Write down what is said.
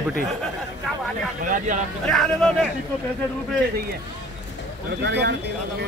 65 रुपये।